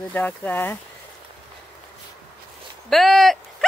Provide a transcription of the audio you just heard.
The dog there. Bert!